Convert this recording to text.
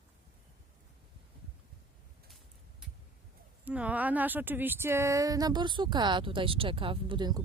No, a nasz oczywiście na borsuka tutaj szczeka w budynku.